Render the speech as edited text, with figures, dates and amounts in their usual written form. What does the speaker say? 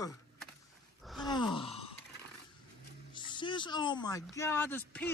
Oh, sis, oh my God, this piece.